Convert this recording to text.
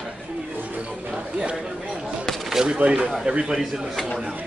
Yeah. Everybody's in the store now.